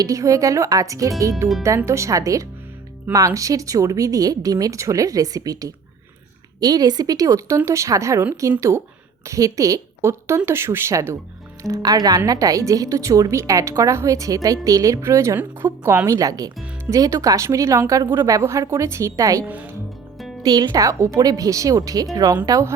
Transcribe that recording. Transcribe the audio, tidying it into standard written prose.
Ready হয়ে গেল আজকের এই দুর্দান্ত স্বাদের মাংসের চর্বি দিয়ে ডিমের ঝোলের রেসিপিটি। এই রেসিপিটি অত্যন্ত সাধারণ, কিন্তু খেতে অত্যন্ত সুস্বাদু। আর রান্নাটায় যেহেতু চর্বি অ্যাড করা হয়েছে, তাই তেলের প্রয়োজন খুব কমই লাগে। যেহেতু কাশ্মীরি লঙ্কার গুঁড়ো ব্যবহার করেছি, তাই তেলটা ওপরে ভেসে ওঠে, রঙটাও হয়।